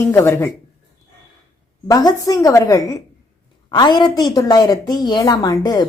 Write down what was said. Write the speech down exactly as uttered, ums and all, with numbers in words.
அவர்கள். பகத்சிங் அவர்கள் ஆயிரத்தி தொள்ளாயிரத்தி ஏழாம் ஆண்டு.